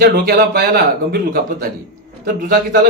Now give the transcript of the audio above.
डोक्याला, पायाला गंभीर दुखापत झाली, तर दुचाकी चालक.